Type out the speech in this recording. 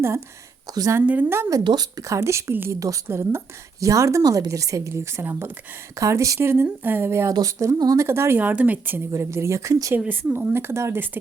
Kuzenlerinden ve dost, kardeş bildiği dostlarından yardım alabilir sevgili yükselen balık. Kardeşlerinin veya dostlarının ona ne kadar yardım ettiğini görebilir. Yakın çevresinin ona ne kadar destek